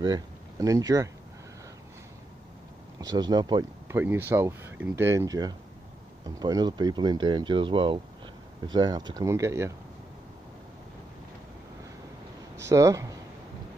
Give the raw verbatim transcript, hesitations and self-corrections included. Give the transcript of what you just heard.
An injury. So there's no point putting yourself in danger and putting other people in danger as well if they have to come and get you. So.